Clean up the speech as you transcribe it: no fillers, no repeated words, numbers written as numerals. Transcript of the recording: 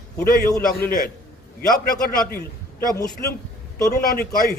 पुढे येऊ लागलेले आहेत. या प्रकरणातील त्या मुस्लिम तरुणांनी काही.